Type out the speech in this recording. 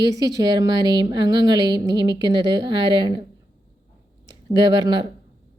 PSC ചെയർമാനെയും അംഗങ്ങളെയും നിയമിക്കുന്നത് ആരാണ്? ഗവർണർ.